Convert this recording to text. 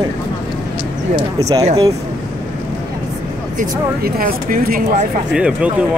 Yeah. It's active? Yeah. It has built-in Wi-Fi. Yeah, built-in.